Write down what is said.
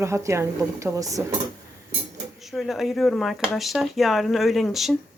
Rahat yani balık tavası. Şöyle ayırıyorum arkadaşlar. Yarın öğlen için.